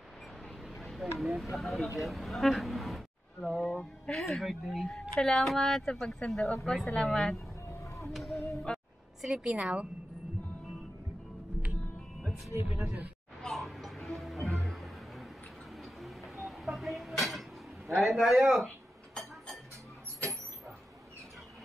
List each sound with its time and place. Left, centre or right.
0.7 s a woman's voice: centre
7.6 s a sound: left
8.1 s speech: centre
12.5 s speech: right
13.4 s vehicle: centre
14.2 s music: centre
15.8 s a sound: centre
18.0 s speech: centre
19.1 s clink: centre